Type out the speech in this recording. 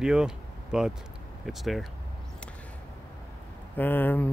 Video, but it's there. And